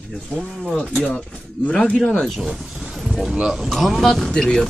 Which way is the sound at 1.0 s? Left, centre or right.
Centre.